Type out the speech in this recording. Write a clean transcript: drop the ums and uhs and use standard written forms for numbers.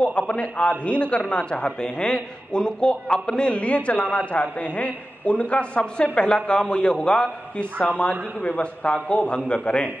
अपने अधीन करना चाहते हैं, उनको अपने लिए चलाना चाहते हैं, उनका सबसे पहला काम यह होगा कि सामाजिक व्यवस्था को भंग करें।